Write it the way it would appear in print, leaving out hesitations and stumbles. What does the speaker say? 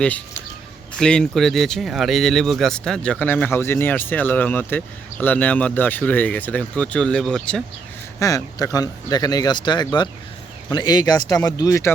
বেশ ক্লিন করে দিয়েছি। আর এই যে লেবু গাছটা যখন আমি হাউজে নিয়ে আসছি, আল্লাহর রহমতে আল্লাহ নেয়ামত দেওয়া শুরু হয়ে গেছে। দেখেন প্রচুর লেবু হচ্ছে। হ্যাঁ, তখন দেখেন এই গাছটা একবার, মানে এই গাছটা আমার দুইটা।